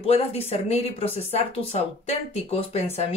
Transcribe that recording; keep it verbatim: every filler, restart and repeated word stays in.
Puedas discernir y procesar tus auténticos pensamientos.